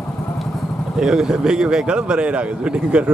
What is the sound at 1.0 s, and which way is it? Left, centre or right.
Speech, centre.